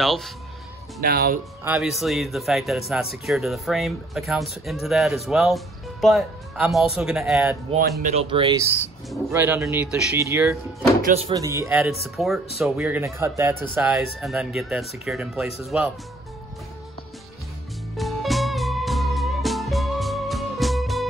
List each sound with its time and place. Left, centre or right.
0.0 s speech: centre
1.0 s speech: right
1.6 s speech: centre
8.0 s speech: right
9.1 s speech: centre
11.0 s speech: right; by 15.9 s centre
17.9 s music: centre